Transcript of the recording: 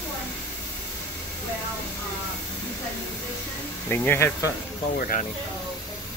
Lean your head forward, honey.